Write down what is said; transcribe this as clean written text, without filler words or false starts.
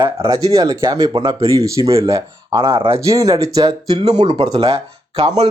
ரஜினி அதில் கேமியோ பண்ணால் பெரிய விஷயமே இல்லை. ஆனால் ரஜினி நடித்த தில்லுமுள்ளு படத்தில் கமல்.